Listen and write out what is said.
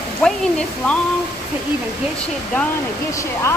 Waiting this long to even get shit done and get shit out.